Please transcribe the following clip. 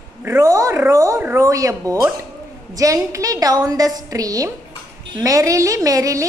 Row, row, row a boat gently down the stream, merrily, merrily.